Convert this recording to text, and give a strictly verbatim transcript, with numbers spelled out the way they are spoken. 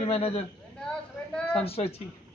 Manager, some stretching.